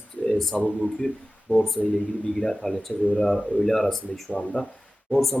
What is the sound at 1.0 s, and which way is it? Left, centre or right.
Speech, left.